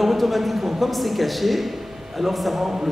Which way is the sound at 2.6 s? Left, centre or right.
Centre.